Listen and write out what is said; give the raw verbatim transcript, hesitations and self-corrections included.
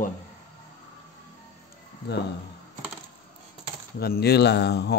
Giờ gần như là họ.